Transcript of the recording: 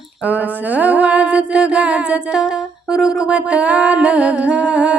अस वाजत गाजत रुखवत आलं घर.